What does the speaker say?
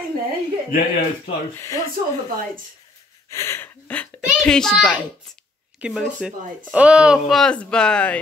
In there, you get Yeah, it's close. What sort of a bite? Fish bite. কি বলেছে? Frostbite. ও, first bite.